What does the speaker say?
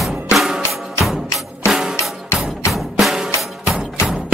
(no speech)